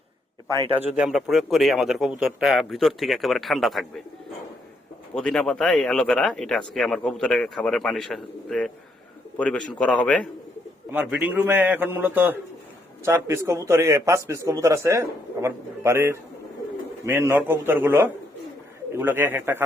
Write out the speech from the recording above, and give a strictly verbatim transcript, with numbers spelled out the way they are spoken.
এই পানিটা যদি আমরা প্রয়োগ করি, আমাদের কবুতরটা ভিতর থেকে একেবারে ঠান্ডা থাকবে। পুদিনা পাতা, এই অ্যালোভেরা, এটা আজকে আমার কবুতরের খাবারের পানির সাথে পরিবেশন করা হবে। আমার ব্রিডিং রুমে এখন মূলত চার পিস কবুতর, পাঁচ পিস কবুতর আছে। আমার বাড়ির মেন নর কবুতরগুলো, এগুলোকে এক একটা।